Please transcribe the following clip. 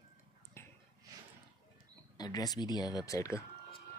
Address भी दिया है वेबसाइट का।